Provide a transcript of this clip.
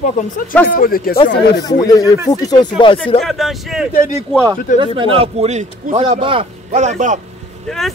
Pas comme ça, tu poses des questions. Ça, c'est les fous qui sont souvent assis là. Tu t'es dit quoi? Reste maintenant à courir. Va là-bas, va là-bas.